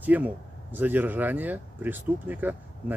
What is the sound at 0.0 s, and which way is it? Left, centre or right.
Speech, centre.